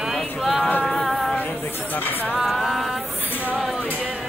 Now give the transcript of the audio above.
Glas, kasno je.